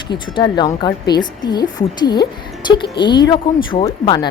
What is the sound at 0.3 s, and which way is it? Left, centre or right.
A woman's voice, centre.